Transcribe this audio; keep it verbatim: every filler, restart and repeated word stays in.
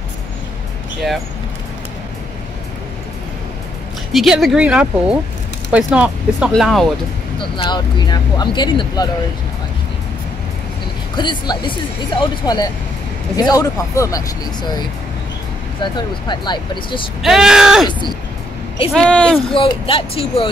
Yeah. You get the green apple, but it's not it's not loud. Not loud green apple. I'm getting the blood orange now, actually. Because it's like, this is, is it eau de toilette? It's Is it? Eau de parfum, actually, sorry. Because I thought it was quite light, but it's just very Ah! citrusy. It's, it's Ah! grow that tuberose.